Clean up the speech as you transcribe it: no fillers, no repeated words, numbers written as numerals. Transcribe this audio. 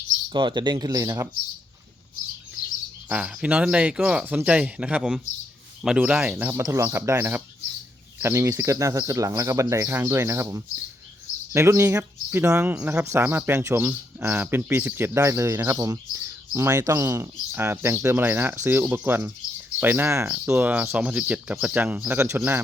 ก็จะเด้งขึ้นเลยนะครับ พี่น้องท่านใดก็สนใจนะครับผม มาดูได้นะครับ มาทดลองขับได้นะครับ คันนี้มีสเกิร์ตหน้าสเกิร์ตหลังแล้วก็บันไดข้างด้วยนะครับผม ในรุ่นนี้ครับพี่น้องนะครับสามารถแปลงโฉมเป็นปี 17 ได้เลยนะครับผม ไม่ต้องแต่งเติมอะไรนะฮะซื้ออุปกรณ์ไฟหน้าตัว 2017 กับกระจังและกันชนหน้า